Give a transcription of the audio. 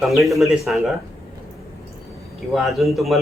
कमेंटमध्ये सांगा किंवा अजून तुम्हाला.